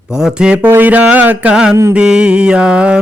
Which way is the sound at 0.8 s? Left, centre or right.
Right.